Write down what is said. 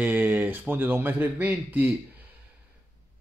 Sponde da 1,20 m.